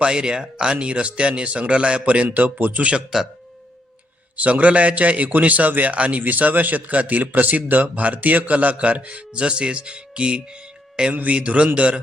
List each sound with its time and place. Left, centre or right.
0.0 s speech: right
2.2 s speech: right
3.1 s speech: centre
4.4 s speech: right
6.1 s speech: right
11.1 s speech: right
11.3 s speech: right